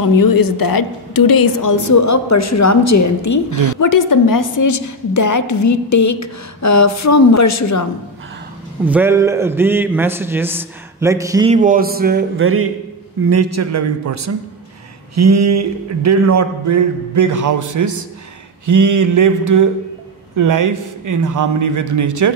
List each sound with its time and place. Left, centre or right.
0.0 s a woman's voice: left
8.8 s a man's voice: centre; by 12.6 s right
13.3 s a sound: right